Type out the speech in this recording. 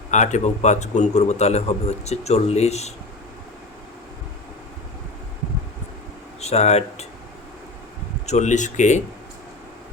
8 এবং 5 গুণ করব, তাহলে হবে হচ্ছে 40, 60, 40কে।